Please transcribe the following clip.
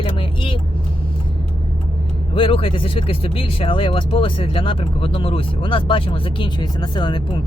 І ви рухаєтеся зі швидкістю більше, але у вас полоси для напрямку в одному русі. У нас, бачимо, закінчується населений пункт.